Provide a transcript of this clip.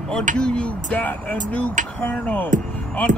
Or do you got a new colonel on